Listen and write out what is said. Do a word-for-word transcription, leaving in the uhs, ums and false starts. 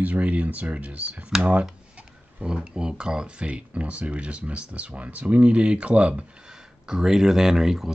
Radiant Surges. If not, we'll, we'll call it fate, and we'll say we just missed this one. So we need a club greater than or equal